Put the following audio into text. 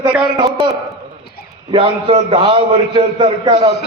सरकार नव्हतं. यांचं 10 वर्ष सरकार.